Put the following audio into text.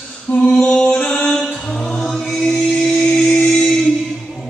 Lord, I'm coming.